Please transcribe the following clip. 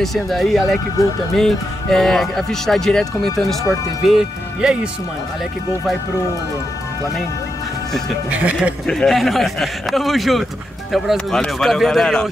Aparecendo aí, Alec Gol também. A ficha tá direto comentando no Sport TV. E é isso, mano. Alec Gol vai pro Flamengo. É nóis. Tamo junto. Até o próximo vídeo. Valeu, valeu, galera.